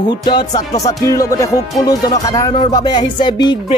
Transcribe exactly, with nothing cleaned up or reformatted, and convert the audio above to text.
মুহূৰ্তত ছাত্ৰ ছাত্ৰীৰ লগতে সকলো জনসাধাৰণৰ বাবে আহিছে বিগ।